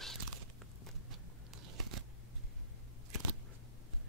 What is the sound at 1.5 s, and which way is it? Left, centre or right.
Scissors, right.